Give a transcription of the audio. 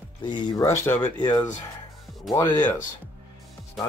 The rest of it is what it is. It's not